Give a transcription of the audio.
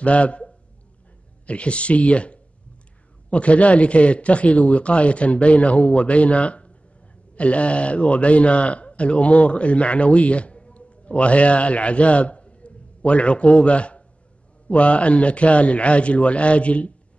الأسباب الحسية، وكذلك يتخذ وقاية بينه وبين الأمور المعنوية، وهي العذاب والعقوبة والنكال العاجل والآجل.